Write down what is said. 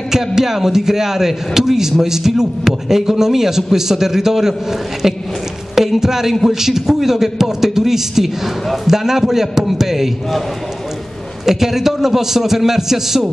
Che abbiamo di creare turismo e sviluppo e economia su questo territorio e entrare in quel circuito che porta i turisti da Napoli a Pompei e che al ritorno possono fermarsi a Somma.